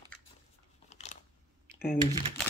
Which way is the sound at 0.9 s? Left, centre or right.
Centre.